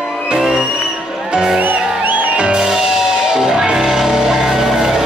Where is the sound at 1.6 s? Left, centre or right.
Right.